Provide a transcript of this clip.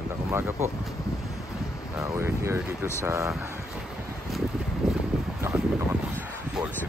Magandang umaga po. We're here dito sa, nakalimutan ko, Falls.